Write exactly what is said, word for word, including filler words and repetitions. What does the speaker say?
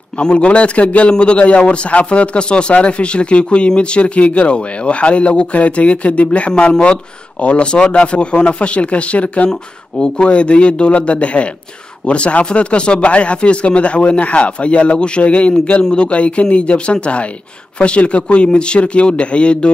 Maamul goboleedka Galmudug ayaa war-saxaafadeed ka soo saaray fashilkii ku yimid shirkii Garowe oo xalay lagu kala tegay kadib lix maalmood oo lasoo dhaafay, wuxuuna fashilka shirkan uu ku eedeeyey dowladda dhexe. War-saxaafadeed ka soo baxay xafiiska madaxweyne Xaaf ayaa lagu sheegay in Galmudug ay ka niijabsan tahay fashilka ku yimid shirkii u dhexeeyey.